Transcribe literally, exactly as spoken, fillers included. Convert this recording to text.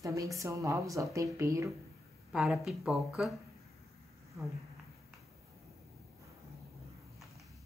Também que são novos, ó, tempero para pipoca. Olha.